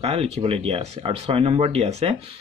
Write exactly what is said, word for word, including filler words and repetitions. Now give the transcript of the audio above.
লিখিবলৈ দিয়া আছে। আৰু ছয় নম্বৰ দিয়া আছে।